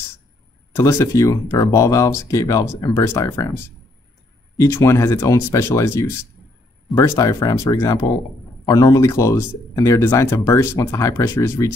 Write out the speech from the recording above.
To list a few, there are ball valves, gate valves, and burst diaphragms. Each one has its own specialized use. Burst diaphragms, for example, are normally closed, and they are designed to burst once the high pressure is reached.